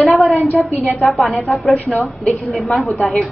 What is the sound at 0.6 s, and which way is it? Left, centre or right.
A woman's voice, centre.